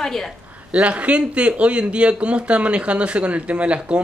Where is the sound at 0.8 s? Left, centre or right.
Right.